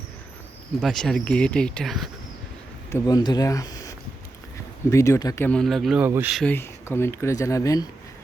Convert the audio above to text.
বাসার গেট এইটা। তো বন্ধুরা, ভিডিওটা কেমন লাগলো অবশ্যই কমেন্ট করে জানাবেন।